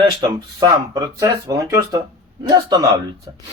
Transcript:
Арештом сам процес волонтерства не останавливается.